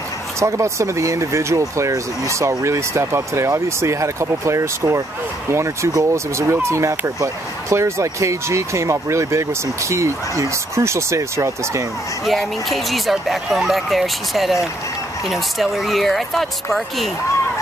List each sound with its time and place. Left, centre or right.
0.4 s speech: right
12.3 s speech: centre